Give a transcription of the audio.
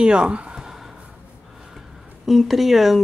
Ó, em triângulo.